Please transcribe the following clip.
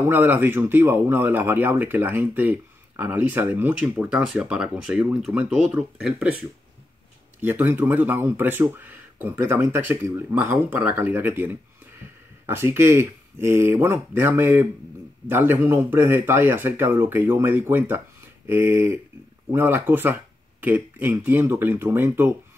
Una de las disyuntivas o una de las variables que la gente analiza de mucha importancia para conseguir un instrumento u otro es el precio. Y estos instrumentos están a un precio completamente asequible, más aún para la calidad que tienen. Así que, bueno, déjame darles unos breves detalles acerca de lo que yo me di cuenta. Una de las cosas que entiendo que el instrumento